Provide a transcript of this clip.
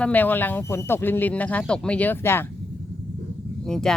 ป้าแมวกำลังฝนตกลินๆนะคะ ตกไม่เยอะจ้ะ นี่จ้ะ